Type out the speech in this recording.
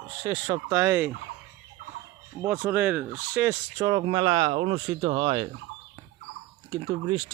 শেষ সপ্তাহে বছরের শেষ চড়ক মেলা অনুষ্ঠিত হয়, কিন্তু বৃষ্টি।